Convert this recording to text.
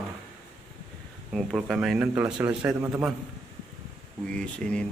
Mengumpulkan mainan telah selesai teman-teman. Wih, ini.